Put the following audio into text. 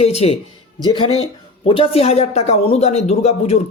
চেয়েছে, যেখানে 85,000 টাকা অনুদানে দুর্গাপুজোর।